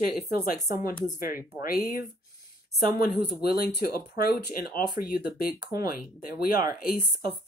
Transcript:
It feels like someone who's very brave, someone who's willing to approach and offer you the big coin. There we are, Ace of